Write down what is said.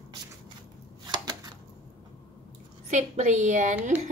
10 เหรียญ